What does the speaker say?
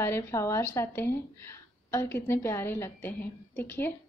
सारे फ्लावर्स आते हैं और कितने प्यारे लगते हैं। देखिए।